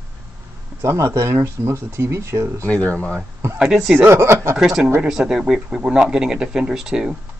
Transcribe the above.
'Cause I'm not that interested in most of the TV shows. Neither am I. I did see that Krysten Ritter said that we were not getting a Defenders 2.